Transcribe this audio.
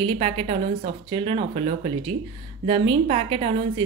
Daily packet allowance of children of a locality. The mean packet allowance.